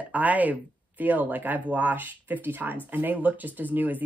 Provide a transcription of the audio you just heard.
I feel like I've washed 50 times and they look just as new as